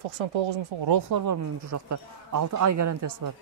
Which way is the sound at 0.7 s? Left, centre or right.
Right.